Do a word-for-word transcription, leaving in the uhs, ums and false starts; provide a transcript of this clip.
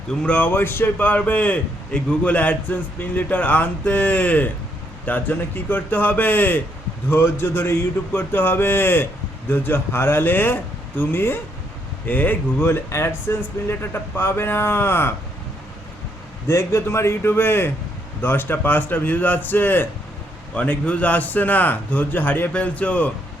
তোমরা অবশ্যই পারবে এই Google AdSense pin letter আনতে। তার জন্য কি করতে হবে? ধৈর্য ধরে ইউটিউব করতে হবে। ধৈর্য হারালে তুমি এই Google AdSense pin লেটারটা পাবে না। দেখবে তোমার ইউটিউবে দশটা পাঁচটা ভিউজ আসছে, অনেক ভিউজ আসছে না, ধৈর্য হারিয়ে ফেলছো।